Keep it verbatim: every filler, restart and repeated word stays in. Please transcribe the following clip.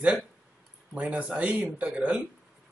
minus I integral.